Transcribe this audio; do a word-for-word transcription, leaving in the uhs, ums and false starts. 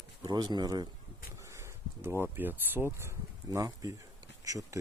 Розміри два тисячі п'ятсот на чотири.